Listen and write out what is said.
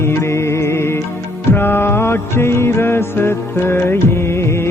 திராட்சை ரசத்தையே.